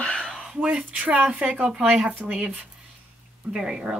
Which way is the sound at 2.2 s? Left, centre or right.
Centre.